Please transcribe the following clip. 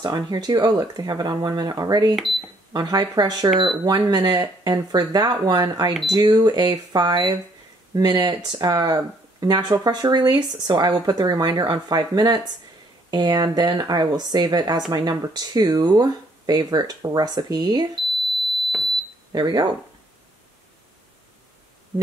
On here too. Oh, look, they have it on 1 minute already. On high pressure, 1 minute. And for that one, I do a 5-minute natural pressure release. So I will put the reminder on 5 minutes, and then I will save it as my number 2 favorite recipe. There we go.